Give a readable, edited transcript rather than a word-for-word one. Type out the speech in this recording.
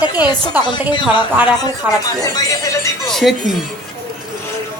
থেকে এসছে তখন থেকেই খারাপ, আর এখন খারাপ কি হবে? সে কি?